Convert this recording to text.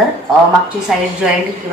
मागची side joint किंवा.